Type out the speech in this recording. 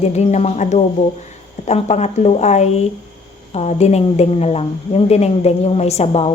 Din namang adobo. At ang pangatlo ay dinengdeng na lang. Yung dinengdeng, yung may sabaw.